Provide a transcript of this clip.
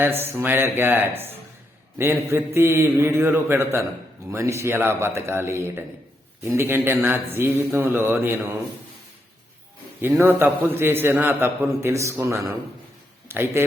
My dear gods, నేను ప్రతి వీడియోలో పెడతాను మనిషి ఎలా బతకాలి ఏటని. ఎందుకంటే నా జీవితంలో నేను ఎన్నో తప్పులు చేశాను, ఆ తప్పులను తెలుసుకున్నాను. అయితే.